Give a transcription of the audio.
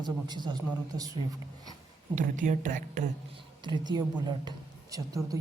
बक्षीस असणार होतं स्विफ्ट, द्वितीय ट्रॅक्टर, तृतीय बुलट, चतुर्थ.